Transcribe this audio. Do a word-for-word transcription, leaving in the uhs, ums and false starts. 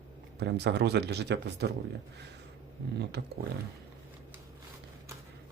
Прям загроза для життя та здоров'я. Ну, такое.